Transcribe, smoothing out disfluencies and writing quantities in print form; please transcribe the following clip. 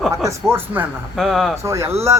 ಮತ್ತೆ sports man. So ಎಲ್ಲ.